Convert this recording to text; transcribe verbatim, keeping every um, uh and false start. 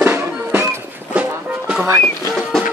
Go back.